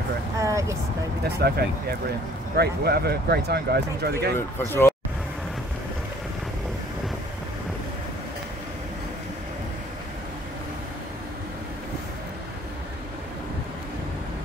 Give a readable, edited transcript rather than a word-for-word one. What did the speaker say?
Yesterday. Yesterday, okay. Yeah, brilliant. Great. Well, have a great time, guys. Enjoy the game. Brilliant. Thanks a lot.